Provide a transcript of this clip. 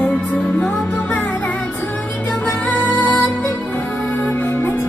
いつも止まらずに変わってく。